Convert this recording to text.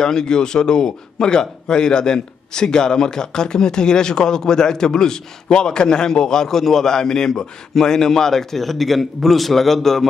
Cunugii oo soo dhowow. Marka waxay yidhahdeen si gaara, marka qaar kamid taageerayaasha kooxda kubadda cagta Blues waaba ka naxeenba oo qaarkoodna waaba aamineenba ma in maaragtay xidigan Blues laga.